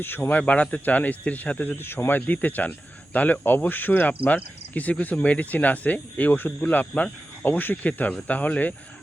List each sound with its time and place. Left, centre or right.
0.0 s speech: left